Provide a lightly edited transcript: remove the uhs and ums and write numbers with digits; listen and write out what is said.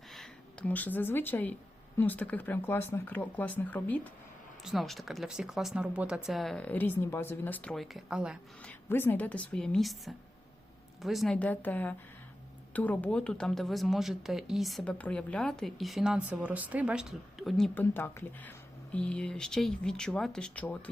Тому що зазвичай, ну, з таких прям класних класних робіт, знову ж таки, для всіх класна робота — це різні базові настройки, але ви знайдете своє місце, ви знайдете ту роботу, там, де ви зможете і себе проявляти, і фінансово рости, бачите, тут одні пентаклі, і ще й відчувати, що от.